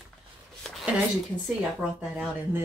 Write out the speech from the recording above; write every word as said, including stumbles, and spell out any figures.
And as you can see, I brought that out in this.